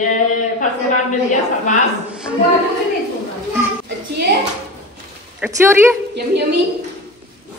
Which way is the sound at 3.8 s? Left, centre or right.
Right.